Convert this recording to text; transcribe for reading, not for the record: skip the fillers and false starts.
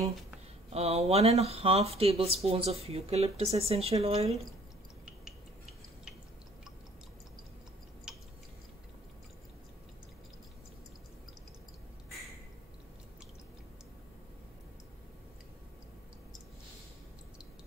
1.5 tablespoons of eucalyptus essential oil.